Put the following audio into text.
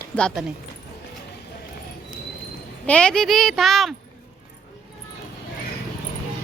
जाताना. हे दीदी, थांब.